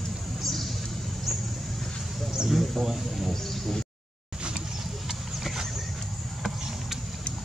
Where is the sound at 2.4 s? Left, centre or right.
Centre.